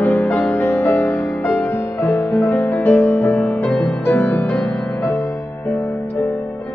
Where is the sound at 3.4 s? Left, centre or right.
Left.